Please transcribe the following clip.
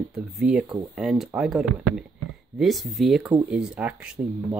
The vehicle, and I gotta admit, this vehicle is actually